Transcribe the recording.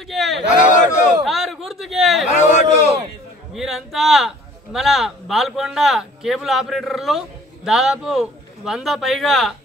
Car గుర్తుకే. వీరంతా మన బాల్కొండ కేబుల్ ఆపరేటర్లు దాదాపు 100 పైగా.